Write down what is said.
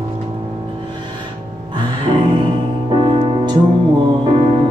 I don't want.